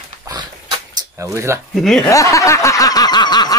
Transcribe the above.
Ya wis lah.